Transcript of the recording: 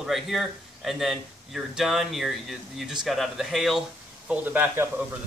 Right here, and then you're done. You just got out of the hail. Fold it back up over the